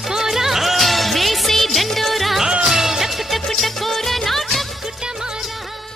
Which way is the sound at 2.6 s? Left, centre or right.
Centre.